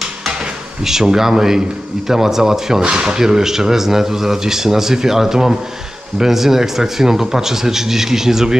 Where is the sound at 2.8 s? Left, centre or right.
Right.